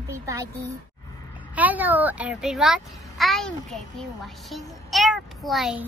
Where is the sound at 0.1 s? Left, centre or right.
Centre.